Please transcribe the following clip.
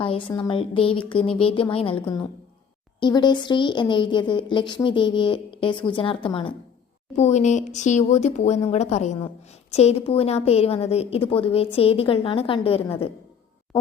പായസം നമ്മൾ ദേവിക്ക് നിവേദ്യമായി നൽകുന്നു. ഇവിടെ ശ്രീ എന്നെഴുതിയത് ലക്ഷ്മി ദേവിയുടെ സൂചനാർത്ഥമാണ്. പൂവിന് ശീവോതി പൂവെന്നും കൂടെ പറയുന്നു. ചേതിപ്പൂവിന് ആ പേര് വന്നത് ഇത് പൊതുവെ ചേതികളിലാണ് കണ്ടുവരുന്നത്.